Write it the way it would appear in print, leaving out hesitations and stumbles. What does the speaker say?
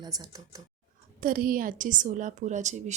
जातो. तर ही आजची सोलापुराची.